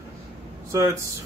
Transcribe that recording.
So it's